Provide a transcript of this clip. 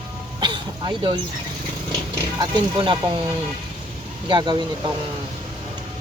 Idol, atin po na pong gagawin itong.